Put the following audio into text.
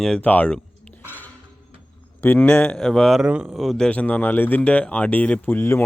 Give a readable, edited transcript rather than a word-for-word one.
കഴിഞ്ഞാൽ ഇത് താഴും. പിന്നെ വേറൊരു ഉദ്ദേശം എന്ന് പറഞ്ഞാൽ ഇതിന്റെ അടിയിൽ പുല്ല്.